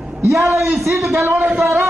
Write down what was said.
ఇవాళ ఈ సీటు గెలవడం ద్వారా.